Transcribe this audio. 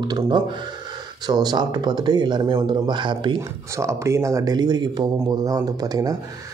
கொடுத்துருந்தோம். ஸோ சாப்பிட்டு பார்த்துட்டு எல்லாருமே வந்து ரொம்ப ஹாப்பி. ஸோ அப்படியே நாங்கள் டெலிவரிக்கு போகும்போது தான் வந்து பார்த்திங்கன்னா.